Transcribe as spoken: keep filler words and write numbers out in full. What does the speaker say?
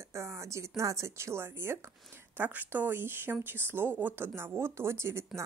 девятнадцать человек, так что ищем число от одного до девятнадцати.